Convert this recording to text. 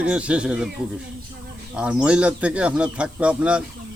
শেষ হয়ে যাবে পুরুষ। আর মহিলার থেকে আপনার থাকবে আপনার।